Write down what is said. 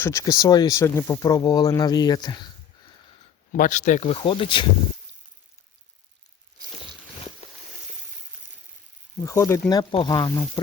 Трошечки сої сьогодні попробували навіяти. Бачите, як виходить. Виходить непогано.